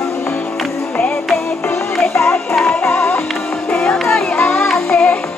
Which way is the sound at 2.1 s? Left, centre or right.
Left.